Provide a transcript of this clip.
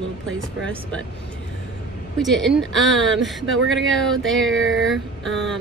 Little place for us, but we didn't. But we're gonna go there.